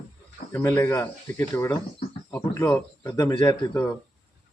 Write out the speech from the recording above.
ఎమ్మెల్యేగా టికెట్ ఇవ్వడం, అప్పట్లో పెద్ద మెజార్టీతో.